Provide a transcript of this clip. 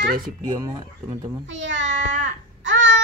Agresif dia mah, teman-teman. Kayak.